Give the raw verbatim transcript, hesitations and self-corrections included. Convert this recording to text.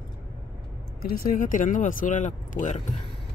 Mira esa vieja tirando basura a la puerca.